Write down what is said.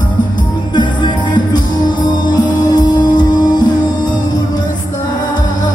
Desde que tú no estás.